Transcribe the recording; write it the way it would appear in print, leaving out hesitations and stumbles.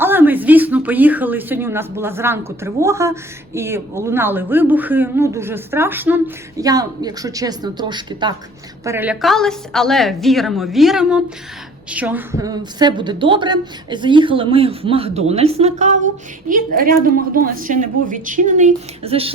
Але ми, звісно, поїхали. Сьогодні у нас була зранку тривога і лунали вибухи. Ну, дуже страшно. Я, якщо чесно, трошки так перелякалась, але віримо, віримо, що все буде добре. Заїхали ми в Макдональдс на каву, і рядом Макдональдс ще не був відчинений. Зайшли.